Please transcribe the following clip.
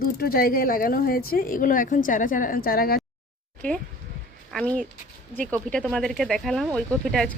দুটো জায়গায় লাগানো হয়েছে। এগুলো এখন চারা চারা চারা গাছকে আমি যে কপিটা তোমাদেরকে দেখালাম ওই কপিটা আজকে।